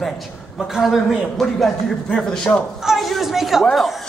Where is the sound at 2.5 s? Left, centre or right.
Centre.